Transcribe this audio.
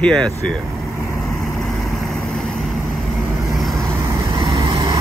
RS.